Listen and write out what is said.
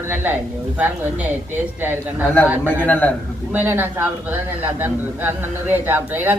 நல்லா இல்லையோ பாருங்க, என்ன டேஸ்டா இருக்கு. நல்லா உண்மைக்கே நல்லா இருக்கு. உண்மையில நான் சாப்பிட்டு பார்த்தா நல்லா தான் இருக்கு. ஆனால் நான் நிறைய சாப்பிட்டேன்.